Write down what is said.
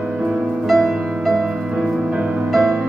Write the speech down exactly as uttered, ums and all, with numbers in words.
(no speech)